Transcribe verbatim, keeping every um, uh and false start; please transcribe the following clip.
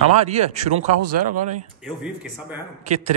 A Maria tirou um carro zero agora, hein? Eu vi, fiquei sabendo. Q três.